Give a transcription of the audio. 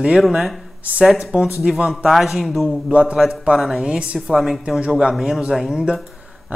Né? 7 pontos de vantagem do Atlético Paranaense. O Flamengo tem um jogo a menos ainda.